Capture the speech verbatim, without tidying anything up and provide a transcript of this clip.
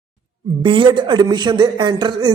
B add admission they entrance.